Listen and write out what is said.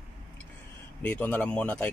Dito na lang muna tayo.